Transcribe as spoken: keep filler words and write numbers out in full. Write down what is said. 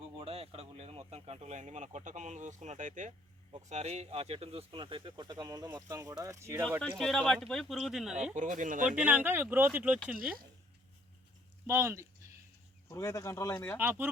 పురుగు కూడా ఎక్కడ కూడా లేదు, మొత్తం కంట్రోల్ అయింది. మనం కొట్టక ముందు చూసుకున్నట్టయితే, ఒకసారి ఆ చెట్టును చూసుకున్నట్టయితే కొట్టక ముందు మొత్తం కూడా చీడబట్టి మొత్తం చీడ పట్టిపోయి పురుగు తిన్నది. పురుగు తిన్నది. కొట్టినాక గ్రోత్ ఇట్లా వచ్చింది, బాగుంది. పురుగు అయితే కంట్రోల్ అయిందిగా. ఆ పురుగు.